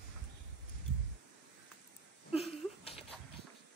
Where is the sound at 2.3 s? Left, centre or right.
Centre.